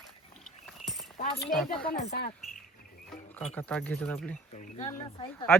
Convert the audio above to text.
काका ताक घेतात आपले.